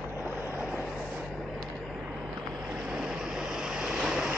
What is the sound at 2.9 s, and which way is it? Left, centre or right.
Vehicle, centre.